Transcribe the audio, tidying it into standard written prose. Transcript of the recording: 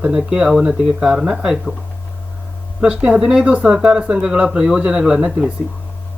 ಪತನಕ್ಕೆ, ಅವನತಿಗೆ ಕಾರಣ ಆಯಿತು. ಪ್ರಶ್ನೆ 15, ಸಹಕಾರ ಸಂಘಗಳ ಪ್ರಯೋಜನಗಳನ್ನು ತಿಳಿಸಿ.